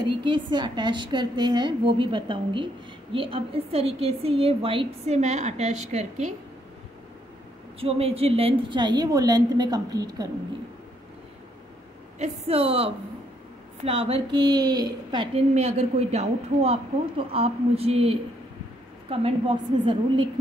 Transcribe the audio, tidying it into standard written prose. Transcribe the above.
तरीके से अटैच करते हैं वो भी बताऊंगी। ये अब इस तरीके से ये वाइट से मैं अटैच करके जो मुझे लेंथ चाहिए वो लेंथ मैं कंप्लीट करूँगी। इस फ्लावर के पैटर्न में अगर कोई डाउट हो आपको तो आप मुझे कमेंट बॉक्स में ज़रूर लिखना।